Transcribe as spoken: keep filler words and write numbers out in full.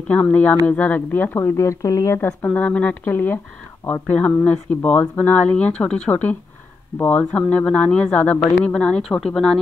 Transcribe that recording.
देखिए हमने यह मेज़ा रख दिया थोड़ी देर के लिए, दस पंद्रह मिनट के लिए, और फिर हमने इसकी बॉल्स बना ली हैं। छोटी छोटी बॉल्स हमने बनानी है, ज़्यादा बड़ी नहीं बनानी, छोटी बनानी।